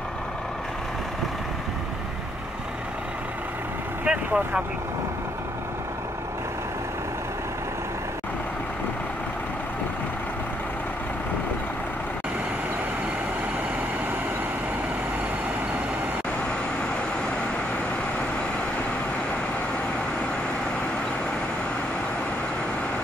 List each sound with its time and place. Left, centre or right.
4.0 s vehicle: centre